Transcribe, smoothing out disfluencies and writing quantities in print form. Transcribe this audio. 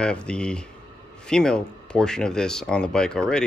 Have the female portion of this on the bike already.